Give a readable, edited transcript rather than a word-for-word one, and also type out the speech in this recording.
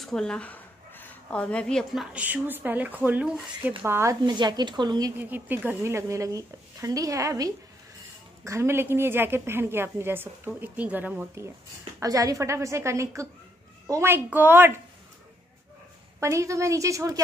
खोलना, और मैं भी अपना शूज़ पहले खोल लूँ, उसके बाद मैं जैकेट खोलूँगी, क्योंकि इतनी गर्मी लगने लगी। ठंडी है अभी घर में, लेकिन ये जैकेट पहन के आप नहीं रह सकते हो, इतनी गर्म होती है। अब जा रही फटाफट से करने। ओ my God, paneer तो मैं नीचे छोड़ के।